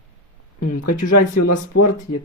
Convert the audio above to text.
В Катюжанці у нас порт є.